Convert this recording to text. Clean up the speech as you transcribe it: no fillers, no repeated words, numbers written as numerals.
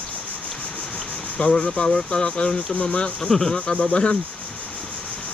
Power na power talaga kayo nito mamaya, mga kababayan.